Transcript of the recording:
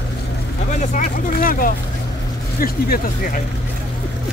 ئەمە لە سەعات 7 ناکا گشتی بێ تەسریحەیە.